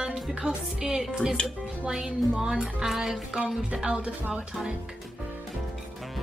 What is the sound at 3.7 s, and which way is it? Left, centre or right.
Music, right.